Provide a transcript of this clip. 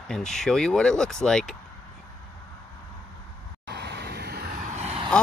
And show you what it looks like.